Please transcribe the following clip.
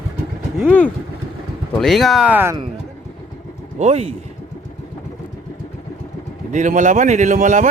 Tulingan. Uy. Hindi lumalaban, hindi lumalaban.